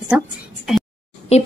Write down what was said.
தான்.